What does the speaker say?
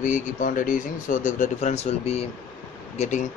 We keep on reducing, so the difference will be getting.